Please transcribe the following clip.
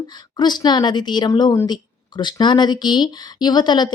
కృష్ణానది తీరంలో ఉంది. కృష్ణానదికి యువతల.